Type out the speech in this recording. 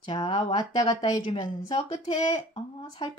자, 왔다 갔다 해주면서 끝에 살.